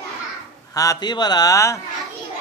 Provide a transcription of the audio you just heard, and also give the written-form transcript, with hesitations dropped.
हाथी बड़ा।